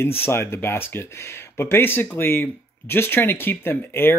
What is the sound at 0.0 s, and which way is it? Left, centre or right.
Speech, left.